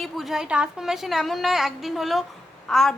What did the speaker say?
বোঝাই। ট্রান্সফরমেশন এমন নয় একদিন হলো আর।